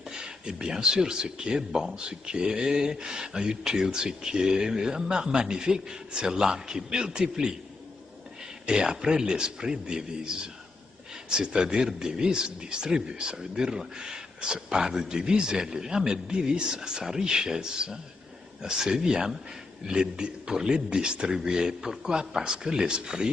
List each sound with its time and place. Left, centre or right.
0.0 s speech: centre
8.6 s speech: centre